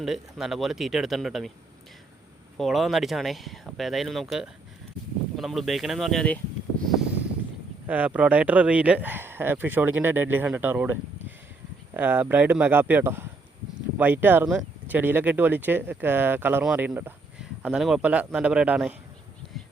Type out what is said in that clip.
നല്ലപോലെ തീറ്റ എടുത്തിട്ടുണ്ട് കേട്ടോ. മീൻ ഫോളോ വന്ന് അടിച്ചാണേ. അപ്പോൾ ഏതായാലും നമുക്ക് നമ്മൾ ഉപയോഗിക്കണമെന്ന് പറഞ്ഞാൽ പ്രൊഡേറ്റർ റീല് ഫിഷോളിക്കിന്റെ ഡെഡ്ലി ഹണ്ട് കേട്ടോ. റോഡ് ബ്രൈഡ് മെഗാപ്പി കേട്ടോ. വൈറ്റ് ആർന്ന് ചെളിയിലൊക്കെ ഇട്ട് വലിച്ച് കളർ മാറിയിട്ടുണ്ട് കേട്ടോ. എന്നാലും കുഴപ്പമില്ല, നല്ല ബ്രൈഡാണേ.